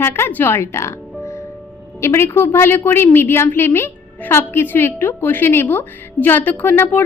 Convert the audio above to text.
থাকা জলটা। এবারে খুব ভালো করে মিডিয়াম ফ্লেমে সব কিছু একটু কষে নেব যতক্ষণ না।